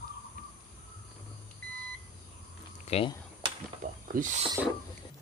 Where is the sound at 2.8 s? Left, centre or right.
Left.